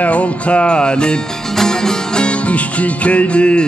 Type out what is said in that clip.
Ol talip, işçi köylü.